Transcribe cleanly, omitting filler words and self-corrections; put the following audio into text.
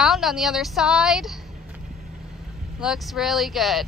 On the other side, looks really good.